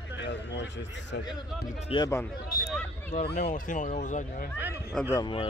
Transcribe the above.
Ja morat ću isto sad biti jeban. Dobro, nemamo snimali ovu zadnju, ne? A da, moja.